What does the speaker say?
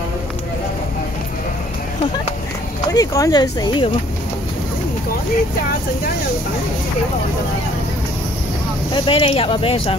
好似趕住去死咁啊！你唔講呢架，陣間又等唔知幾耐㗎啦。佢俾你入啊，俾你上。